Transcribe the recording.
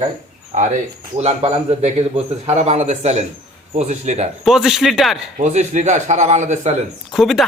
আর এই উলান পালান যে দেখে বসতে সারা Bangladesh challenge 25 litre. 25 litre. 25 litre সারা বাংলাদেশ চ্যালেঞ্জ। খুবই তো।